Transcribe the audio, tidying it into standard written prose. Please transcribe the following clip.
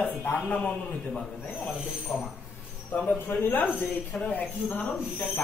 আছে, তার নাম অন্য হইতে পারবে, তাই না? মানে কমা। তো আমরা ধরে নিলাম যে এখানেও একই উদাহরণ, দুইটা।